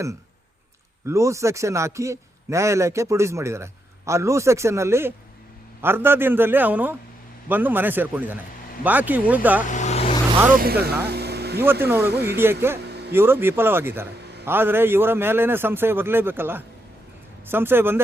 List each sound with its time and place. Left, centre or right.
1.0 s a man's voice: centre
9.6 s vehicle: left
10.5 s speech: right
11.1 s a sound: right
11.6 s a man's voice: centre